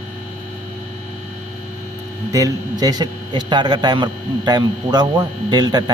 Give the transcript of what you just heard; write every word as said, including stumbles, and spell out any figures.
Del जैसे start का timer time पूरा हुआ, डेल्टा टाइम।